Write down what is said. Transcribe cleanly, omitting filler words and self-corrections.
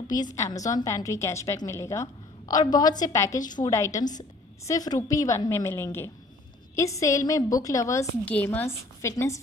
Rupees Amazon pantry cashback मिलेगा और बहुत से package food items सिर्फ ₹1 में मिलेंगे। इस सेल में book lovers, gamers, fitness.